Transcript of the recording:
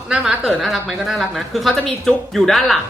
หน้าม้าเต๋อน่ารักไหมก็น่ารักนะ คือเขาจะมีจุ๊บอยู่ด้านหลัง